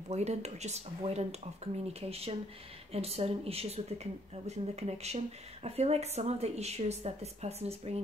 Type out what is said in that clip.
Avoidant or just avoidant of communication and certain issues within the connection. I feel like some of the issues that this person is bringing